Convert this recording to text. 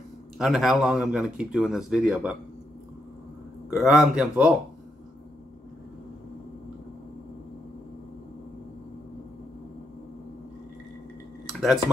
I don't know how long I'm going to keep doing this video, but girl, I'm getting full. That's